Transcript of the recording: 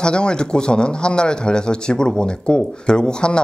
사정을 듣고서는 한나를 달래서 집으로 보냈고 결국 한나.